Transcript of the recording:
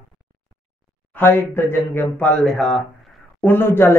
හයිඩ්‍රජන්ගෙන් පල්ලෙහා උණු ජල.